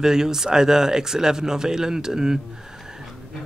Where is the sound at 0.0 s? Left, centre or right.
Centre.